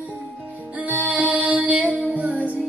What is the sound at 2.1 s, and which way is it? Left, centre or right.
Music, right.